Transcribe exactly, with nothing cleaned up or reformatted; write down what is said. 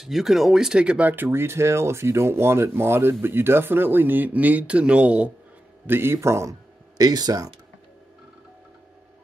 You can always take it back to retail if you don't want it modded, but you definitely need, need to null the EEPROM ASAP.